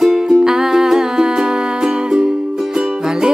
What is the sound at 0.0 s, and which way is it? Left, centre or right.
Music, centre.